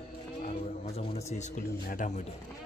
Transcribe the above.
আর আমার যেমন আছে স্কুলের ম্যাডাম ওইটা।